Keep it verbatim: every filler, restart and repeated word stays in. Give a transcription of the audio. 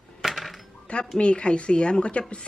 ถ้ามีไข่เสียมันก็จะ